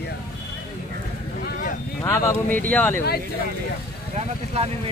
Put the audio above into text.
हाँ बाबू, मीडिया वाले हो।